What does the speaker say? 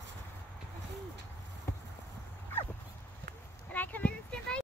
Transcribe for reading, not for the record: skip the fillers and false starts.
Can I come in and stand by?